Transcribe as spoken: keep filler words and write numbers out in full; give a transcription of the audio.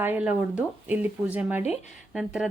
ಕಾಯೆಲ್ಲ ಒಡೆದು ಇಲ್ಲಿ ಪೂಜೆ ಮಾಡಿ ನಂತರ.